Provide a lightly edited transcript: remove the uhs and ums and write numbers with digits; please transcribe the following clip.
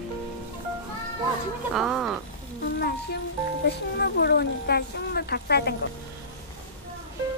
와, 재밌겠다. 아. 엄마, 그거 식물 보러 오니까 식물 박사된 거.